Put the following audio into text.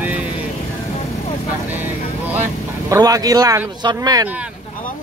Perwakilan soundman.